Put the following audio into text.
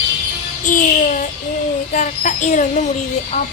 இது கரெக்டாக இதில் வந்து முடியுது.